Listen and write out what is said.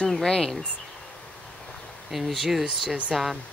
Rains and was used as